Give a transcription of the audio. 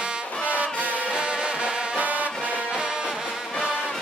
(no speech)